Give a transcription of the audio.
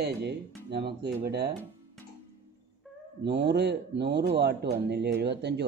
നമുക്ക് ഇവിടെ 100 വാട്ട് വന്നില്ല, 75.